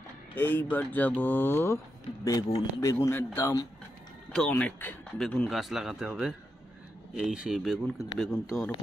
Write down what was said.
এইবার যাব বেগুন। বেগুনের দাম তো অনেক, বেগুন গাছ লাগাতে হবে। এই সেই বেগুন, কিন্তু বেগুন তো ওরকম।